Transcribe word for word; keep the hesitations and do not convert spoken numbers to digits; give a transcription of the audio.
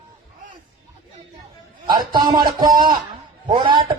ಅರ್ಥ ಮಾಡ್ಕೋ, ಹೋರಾಟ.